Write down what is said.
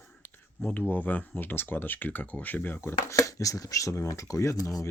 Modułowe, można składać kilka koło siebie. Akurat niestety przy sobie mam tylko jedno,